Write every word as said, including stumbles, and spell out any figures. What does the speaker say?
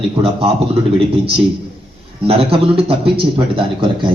కూడా పాపము నుండి విడిపించి నరకము నుండి తప్పించేటువంటి దాని కొరకై.